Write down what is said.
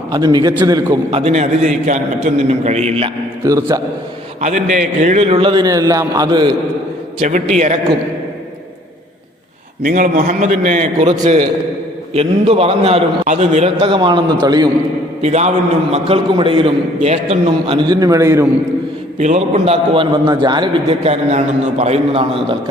അത് മികച്ചു നിൽക്കും. അതിനെ അതിജയിക്കാൻ മറ്റൊന്നിനും കഴിയില്ല. തീർച്ച. അതിന്റെ കീഴിലുള്ളതിനെല്ലാം അത് ചവിട്ടിയരക്കും. നിങ്ങൾ മുഹമ്മദിനെ കുറിച്ച് എന്തു പറഞ്ഞാലും അത് നിരർത്ഥകമാണെന്ന് തെളിയും. പിതാവിനും മക്കൾക്കുമിടയിലും ജ്യേഷ്ഠനും അനുജനുമിടയിലും പിളർപ്പുണ്ടാക്കുവാൻ വന്ന ജാലവിദ്യക്കാരനാണെന്ന് പറയുന്നതാണ്. തൽക്കാലം.